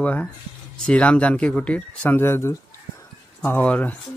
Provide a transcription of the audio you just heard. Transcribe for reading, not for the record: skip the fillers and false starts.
हुआ है श्री राम जानकी कुटीर संजय दूत। और।